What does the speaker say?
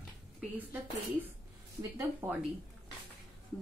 Paste the face with the body.